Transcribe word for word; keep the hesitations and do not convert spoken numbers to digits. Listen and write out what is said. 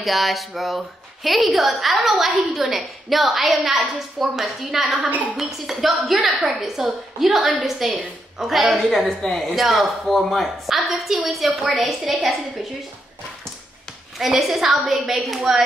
Gosh, bro. Here he goes. I don't know why he be doing that. No, I am not just four months. Do you not know how many weeks it's? Don't, you're not pregnant, so you don't understand. Okay? I don't need to understand. It's no. Still four months. I'm fifteen weeks and four days today. Can I see the pictures? And this is how big baby was.